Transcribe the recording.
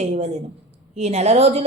చేయవలెను. ఈ నెల రోజులు.